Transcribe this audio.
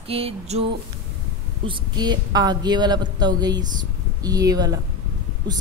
के जो उसके आगे वाला पत्ता हो गया, ये वाला।